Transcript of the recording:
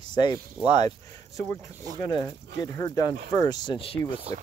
Save lives. So we're going to get her done first since she was the